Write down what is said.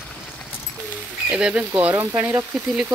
ଏବେ ଗରମ ପାଣି ରଖିଥିଲି।